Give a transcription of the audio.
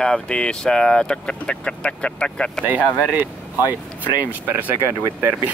Have these They have very high frames per second with their.